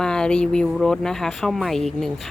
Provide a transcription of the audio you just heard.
มารีวิวรถนะคะ เข้าใหม่อีกหนึ่ง